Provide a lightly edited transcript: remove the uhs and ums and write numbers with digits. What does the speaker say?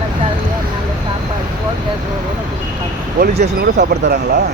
நாங்கள் சாப்பாடு போலீஸ் ஸ்டேஷனில் கூட கொடுப்பாங்க. போலீஸ் ஸ்டேஷன் கூட சாப்பாடு தராங்களா?